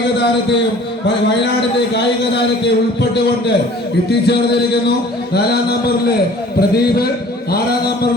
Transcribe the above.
താരത്തെയും വയനാടിന്റെ കായിക താരത്തെ ഉൾപ്പെട്ടുകൊണ്ട് എത്തിച്ചേർന്നിരിക്കുന്നു. 4-ാം നമ്പറില് പ്രദീപ്, 6-ാം നമ്പറിൽ.